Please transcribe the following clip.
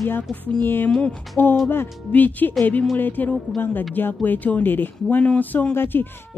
Byakufunyeemu oba biki ebimuleetera okuba nga ajja kwetondere? Wano nsonga ki?